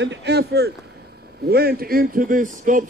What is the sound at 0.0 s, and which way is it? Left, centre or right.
A man's voice, right.